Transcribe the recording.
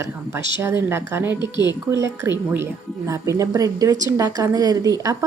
പക്ഷേ അത് ഉണ്ടാക്കാനായിട്ട് കേക്കും ഇല്ല, ക്രീമും ഇല്ല. എന്നാൽ പിന്നെ ബ്രെഡ് വെച്ചുണ്ടാക്കാമെന്ന് കരുതി. അപ്പോൾ